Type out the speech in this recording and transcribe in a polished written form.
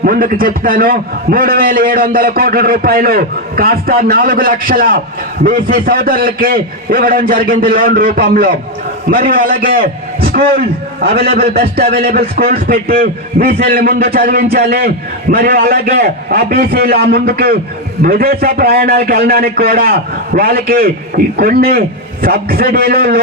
ముందుకు చెప్తాను. 3,700 కోట్ల రూపాయలు కాస్త 4 లక్షల బీసీ సోదరులకి ఇవ్వడం జరిగింది లోన్ రూపంలో. మరియు అలాగే school available, best available schools పెట్టి బీసీలని ముందు చదివించాలి. మరియు అలాగే ఆ బీసీలు ఆ ముందుకి విదేశ ప్రయాణాలకు వెళ్ళడానికి కూడా వాళ్ళకి కొన్ని సబ్సిడీలు.